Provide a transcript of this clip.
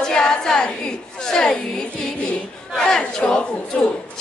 加赞誉，胜于批评，但求辅助。